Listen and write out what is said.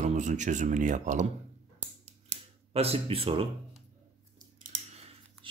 Sorumuzun çözümünü yapalım. Basit bir soru.